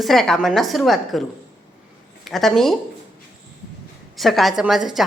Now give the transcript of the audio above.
दुसऱ्या कामांना सुरुवात करू. आता मी सकाळचं माझं चहा.